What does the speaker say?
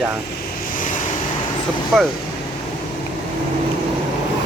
ยาง ซุปเปอร์